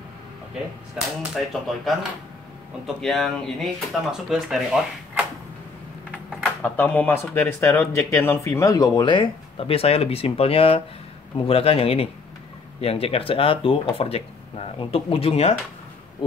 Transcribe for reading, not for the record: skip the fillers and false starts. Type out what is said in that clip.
Oke, sekarang saya contohkan untuk yang ini kita masuk ke stereo out. Atau mau masuk dari stereo jack non female juga boleh, tapi saya lebih simpelnya menggunakan yang ini, yang jack RCA to over jack. Nah, untuk ujungnya.